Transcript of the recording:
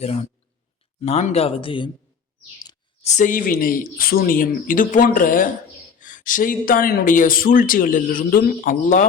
நான்காவது, செய்வினை, சூனியம் இது போன்ற ஷைத்தானினுடைய சூழ்ச்சிகளிலிருந்தும் அல்லாஹ்.